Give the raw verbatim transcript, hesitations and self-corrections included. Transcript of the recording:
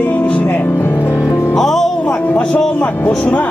İşine. Ağa olmak, paşa olmak boşuna.